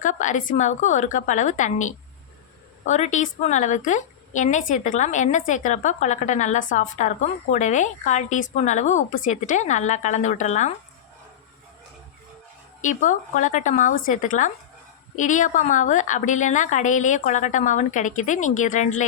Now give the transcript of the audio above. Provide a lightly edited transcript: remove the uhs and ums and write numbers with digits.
Cup அரிசி மாவுக்கு 1 cup அளவு தண்ணி, 1 டீஸ்பூன் அளவுக்கு எண்ணெய் சேர்த்துக்கலாம். எண்ணெய் சேர்க்குறப்ப கொழுக்கட்டை நல்லா சாஃப்டாக இருக்கும். கூடவே 1/4 டீஸ்பூன் அளவு உப்பு சேர்த்துட்டு நல்லா கலந்து விட்டுறலாம். இப்போது கொழுக்கட்டை மாவு சேர்த்துக்கலாம். இடியாப்ப மாவு அப்படி இல்லைன்னா கடையிலேயே கொழுக்கட்டை மாவுன்னு கிடைக்கிது. நீங்கள் இது ரெண்டில்.